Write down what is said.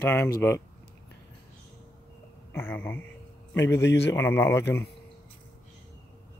Times, but I don't know. Maybe they use it when I'm not looking.